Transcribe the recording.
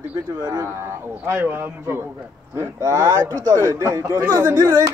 Kwete mari. Aiwa, mupapoka. Ah, 2000. 2000 ndiri right.